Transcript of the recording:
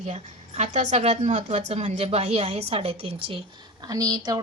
घ्या. आता सगळ्यात महत्त्वाचं म्हणजे बाही आहे 3.5ची आणि तेवढं.